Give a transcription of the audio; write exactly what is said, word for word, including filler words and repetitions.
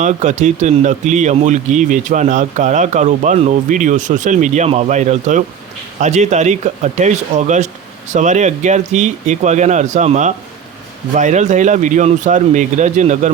કથિત નકલી અમૂલ ઘી વેચવાના કાળા કારોબારનો વિડીયો સોશિયલ મીડિયામાં વાયરલ થયો. આજે તારીખ અઠ્યાવીસ ઓગસ્ટ સવારે અગિયારથી એક વાગ્યાના અરસામાં વાયરલ થયેલા વિડીયો અનુસાર મેઘરજ નગર.